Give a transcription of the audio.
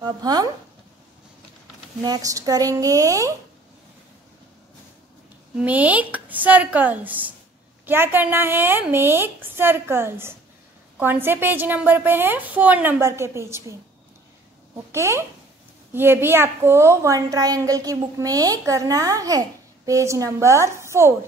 अब हम नेक्स्ट करेंगे मेक सर्कल्स। क्या करना है? Make circles. कौन से पेज नंबर पे है? 4 नंबर के पेज पे। ओके, ये भी आपको वन ट्रायंगल की बुक में करना है, पेज नंबर 4।